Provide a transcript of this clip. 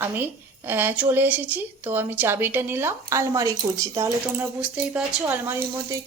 আমি চলে এসেছি। তো আমি চাবিটা নিলাম, আলমারি খুলছি। তাহলে তোমরা বুঝতেই পারছো আলমারির মধ্যে।